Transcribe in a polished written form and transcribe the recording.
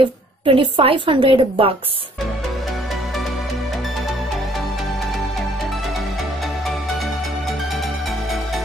2500 bucks.